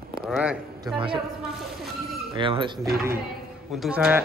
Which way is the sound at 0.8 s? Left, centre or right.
Centre.